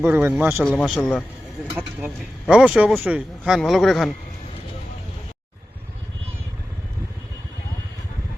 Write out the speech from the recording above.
করবেন। মাশাল্লাহ মাশাল্লাহ। অবশ্যই অবশ্যই খান, ভালো করে খান।